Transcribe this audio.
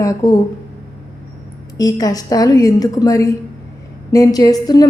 నాకు ఈ కష్టాలు ఎందుకు మరి? నేను చేస్తున్న